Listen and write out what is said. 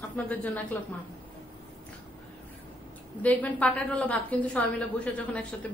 আপনাদের জন্য এক লোকমা। দেখবেন পাটায় ডলা ভাত কিন্তু সবাই মিলে বসে যখন একসাথে।